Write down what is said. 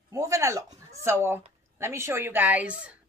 Moving along. So let me show you guys.